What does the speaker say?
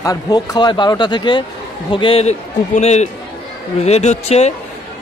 আর ভোগ খাওয়ায় 12টা থেকে। ভোগের কুপনের রেট হচ্ছে